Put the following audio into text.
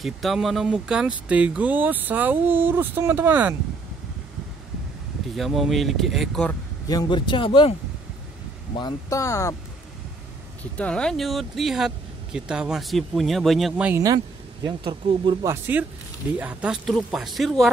Kita menemukan Stegosaurus teman-teman. Dia memiliki ekor yang bercabang. Mantap. Kita lanjut lihat. Kita masih punya banyak mainan yang terkubur pasir di atas truk pasir.